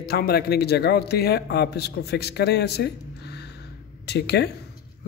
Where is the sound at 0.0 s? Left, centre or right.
Left.